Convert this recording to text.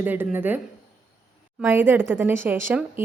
ഇടുന്നത്. മൈദ എടുത്തതിന് ശേഷം ഈ